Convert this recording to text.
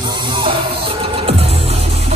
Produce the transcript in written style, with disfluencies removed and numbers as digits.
(no speech)